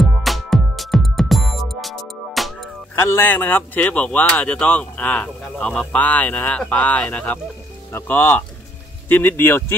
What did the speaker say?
ขั้นแรกนะครับเชฟบอกว่าจะต้องเอามาป้ายนะฮะป้ายนะครับ แล้วก็ จิ้มนิดเดียว